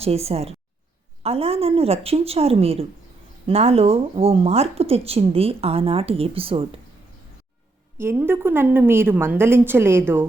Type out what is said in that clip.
చేశారు. అలా నన్ను రక్షించారు మీరు. నాలో ఓ మార్పు తెచ్చింది ఆనాటి ఎపిసోడ్. ఎందుకు నన్ను మీరు మందలించలేదో.